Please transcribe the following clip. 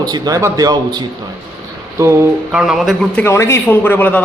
উচিত নয় বা দেওয়া উচিত নয়। তো কারণ আমাদের গ্রুপ থেকে অনেকেই ফোন করে বলে, দাদা।